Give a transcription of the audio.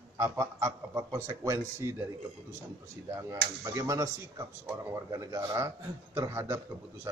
Apa konsekuensi dari keputusan persidangan, bagaimana sikap seorang warga negara terhadap keputusan.